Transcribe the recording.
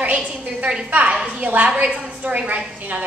18 through 35, he elaborates on the story, right? You know,